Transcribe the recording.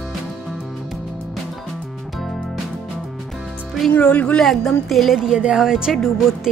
Spring রোলগুলো একদম তেলে দিয়ে দেওয়া হয়েছে, ডুবো।